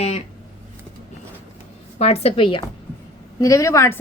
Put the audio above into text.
WhatsApp ചെയ്യാം. നിലവിൽ WhatsApp.